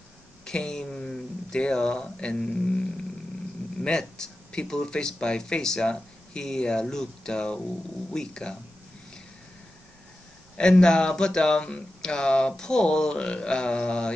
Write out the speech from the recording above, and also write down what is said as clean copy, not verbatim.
came there and met people face by face, he looked weak. And but Paul.